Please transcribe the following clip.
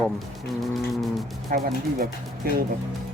ผม ถ้าวันที่แบบเจอแบบ